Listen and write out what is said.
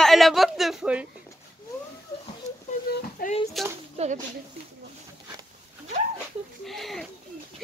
La bande de folles. Allez, stop, t'arrêtes.